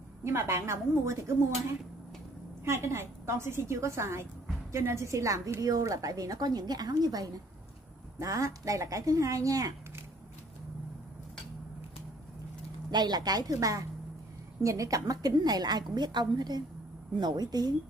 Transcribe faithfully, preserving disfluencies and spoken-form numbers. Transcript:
Nhưng mà bạn nào muốn mua thì cứ mua ha. Hai cái này con xê xê chưa có xài, cho nên xê xê làm video là tại vì nó có những cái áo như vậy nè. Đó, đây là cái thứ hai nha. Đây là cái thứ ba. Nhìn cái cặp mắt kính này là ai cũng biết ông hết á, nổi tiếng.